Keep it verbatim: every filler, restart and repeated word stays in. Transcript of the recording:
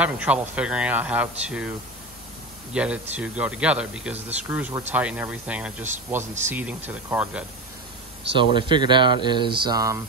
Having trouble figuring out how to get it to go together because the screws were tight and everything, and it just wasn't seating to the car good. So what I figured out is um,